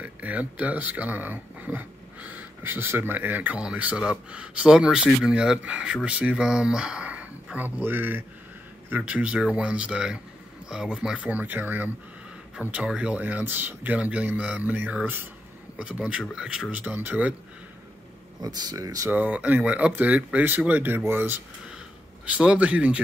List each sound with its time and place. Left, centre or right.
0.0 s speech: right
8.9 s speech: centre
11.1 s speech: right
12.5 s speech: centre
16.7 s speech: right
18.4 s speech: right
19.0 s speech: right
21.6 s a sound: centre